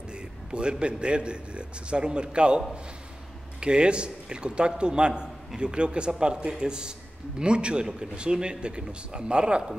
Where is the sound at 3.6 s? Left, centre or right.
Right.